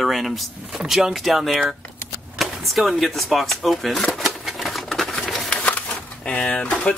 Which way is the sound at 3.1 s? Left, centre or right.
Centre.